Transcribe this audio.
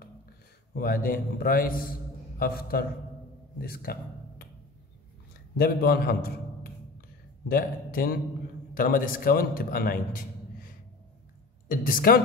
وبعدين price after discount، ده بيبقى 100، ده 10، طالما discount تبقى 90. ال discount.